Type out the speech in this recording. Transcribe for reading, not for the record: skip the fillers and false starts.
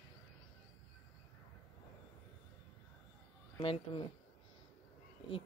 में।